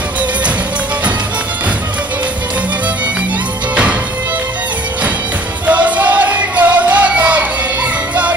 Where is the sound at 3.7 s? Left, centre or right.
Centre.